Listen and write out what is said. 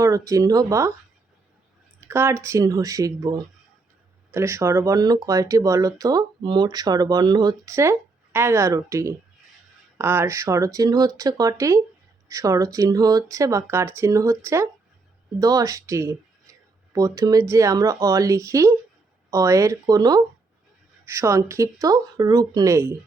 স্বরচিহ্ন বা কার চিহ্ন শিখব। তাহলে স্বরবর্ণ কয়টি বলো তো? মোট স্বরবর্ণ হচ্ছে 11টি। আর স্বরচিহ্ন হচ্ছে কটি? স্বরচিহ্ন হচ্ছে বা কার চিহ্ন হচ্ছে 10টি। প্রথমে যে আমরা অ লিখি, অ এর কোনো সংক্ষিপ্ত রূপ নেই।